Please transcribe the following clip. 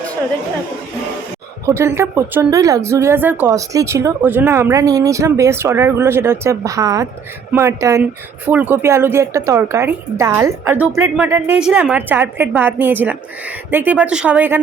চলো দেখতে থাকো। হোটেলটা প্রচণ্ডই লাক্সুরিয়াস আর কস্টলি ছিল, ওই জন্য আমরা নিয়ে নিয়েছিলাম বেস্ট অর্ডারগুলো। সেটা হচ্ছে ভাত, মাটন, ফুলকপি আলু দিয়ে একটা তরকারি, ডাল, আর 2 প্লেট মাটন নিয়েছিলাম আর 4 প্লেট ভাত নিয়েছিলাম। দেখতেই পাচ্ছ সবাই এখানে।